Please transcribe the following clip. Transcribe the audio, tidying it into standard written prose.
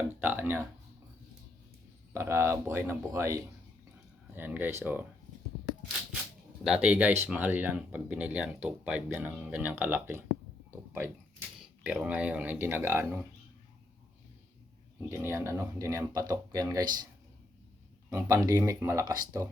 Dagta niya para buhay na buhay. Ayan guys, oh. Dati guys, mahal yan. Pag binili yan, 2.5 yan ang ganyang kalaki. 2.5. Pero ngayon, hindi na gaano. Hindi na yan ano, hindi na yan patok yan guys. Nung pandemic, malakas to.